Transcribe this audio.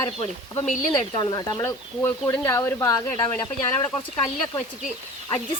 അരപ്പൊടി അപ്പോൾ മില്ലിൽ നിന്ന് എടുത്തോണം കേട്ടോ, നമ്മൾ കോഴിക്കൂടിന്റെ ആ ഒരു ഭാഗം ഇടാൻ വേണ്ടി. അപ്പോൾ ഞാനവിടെ കുറച്ച് കല്ലൊക്കെ വെച്ചിട്ട് അഡ്ജസ്റ്റ്.